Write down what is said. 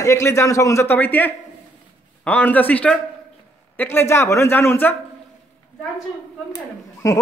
एक्लै जानु सक्नुहुन्छ तपाईँ त्यहाँ? अनुजा सिस्टर एक्लै जहाँ भन्यो भने जानुहुन्छ? जान्छु।